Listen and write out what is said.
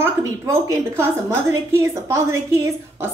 Heart could be broken because of mother of their kids, the father of their kids, or